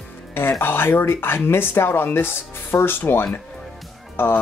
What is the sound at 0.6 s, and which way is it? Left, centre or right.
Speech, left.